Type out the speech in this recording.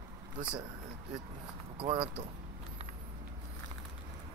どうした？え、ご飯納豆。